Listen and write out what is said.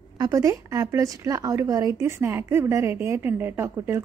അപ്പോൾ ഇതേ ആപ്പിൾ വെച്ചിട്ടുള്ള ആ ഒരു വെറൈറ്റി സ്നാക്ക് ഇവിടെ റെഡി ആയിട്ടുണ്ട് കേട്ടോ. കുട്ടികൾക്ക്.